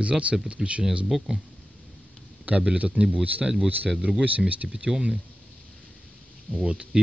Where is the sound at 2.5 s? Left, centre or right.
Right.